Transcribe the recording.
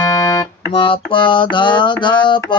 মা পা ধা ধা পা।